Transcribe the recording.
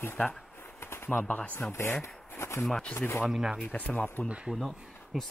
Kita mga bakas ng bear. May mga patches din po kami nakita sa mga puno-puno kung